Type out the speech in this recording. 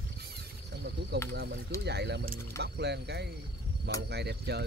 Xong rồi cuối cùng là mình cứ vậy là mình bóc lên cái vào một ngày đẹp trời.